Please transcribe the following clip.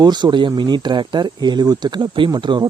ஃபோர்ஸுடைய mini tractor, 7 கொத்து கலப்பை மற்றும்.